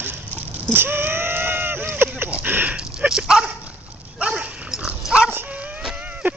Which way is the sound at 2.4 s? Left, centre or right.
Right.